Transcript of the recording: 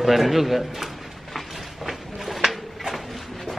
Keren juga.